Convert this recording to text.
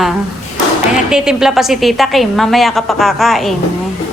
Ay, nagtitimpla pa si Tita Kim. Mamaya ka pa kakain.